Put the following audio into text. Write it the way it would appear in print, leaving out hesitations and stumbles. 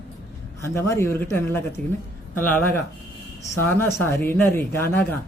அந்த மாதிரி இவர்கிட்ட நல்லா கற்றுக்கின்னு நல்லா அழகாக சானா சாரி நரி கானா.